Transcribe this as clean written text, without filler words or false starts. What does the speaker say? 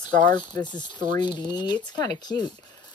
Scarf. This is 3D. It's kind of cute.